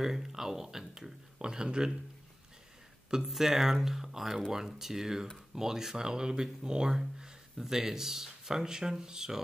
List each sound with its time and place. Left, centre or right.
0.0 s speech: centre
1.4 s speech: right
3.3 s speech: centre